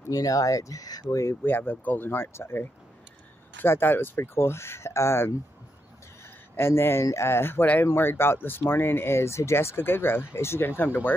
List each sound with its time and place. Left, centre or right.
0.1 s speech: left
1.2 s speech: left
6.5 s speech: left